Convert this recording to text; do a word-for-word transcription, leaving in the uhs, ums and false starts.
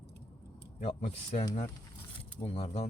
Yapmak isteyenler bunlardan.